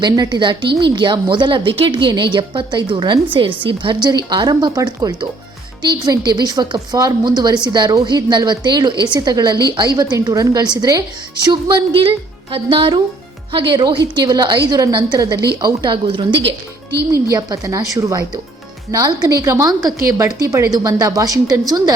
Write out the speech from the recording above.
ಬೆನ್ನಟ್ಟಿದ team India ಮೊದಲ ವಿಕೆಟ್ಗೇನೆ 75 run ಸೇರಿಸಿ ಭರ್ಜರಿ ಆರಂಭ ಪಡೆದುಕೊಳ್ತು. ಟಿ20 ವಿಶ್ವಕಪ್ ಫಾರ್ಮ್ ಮುಂದುವರಿಸಿದ ರೋಹಿತ್ 47 ಎಸೆತಗಳಲ್ಲಿ 58 ರನ್ ಗಳಿಸಿದ್ರೆ, ಶುಭ್ಮನ್ ಗಿಲ್ 16 ಹಾಗೆ ರೋಹಿತ್ ಕೇವಲ 5 ರನ್ ಅಂತರದಲ್ಲಿ ಔಟ್ ಆಗೋದ್ರೊಂದಿಗೆ ಟೀಂ ಇಂಡಿಯಾ ಪತನ ಶುರುವಾಯಿತು. ನಾಲ್ಕನೇ ಕ್ರಮಾಂಕಕ್ಕೆ ಬಡ್ತಿ ಪಡೆದು ಬಂದ ವಾಷಿಂಗ್ಟನ್ ಸುಂದರ್.